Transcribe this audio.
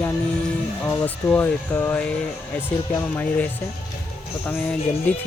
રૂપિયાની વસ્તુ હોય તો એ 80 રૂપિયામાં મળી રહેશે. તો તમે જલ્દીથી.